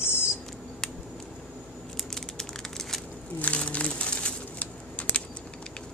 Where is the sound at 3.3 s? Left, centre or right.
Left.